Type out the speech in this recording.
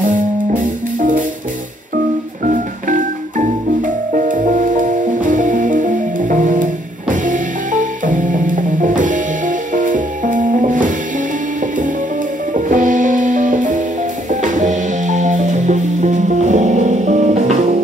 (no speech)